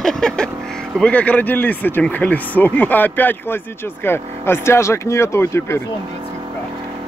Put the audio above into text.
Вы как родились с этим колесом. Опять классическое. А стяжек нету теперь. Вазон для цветка.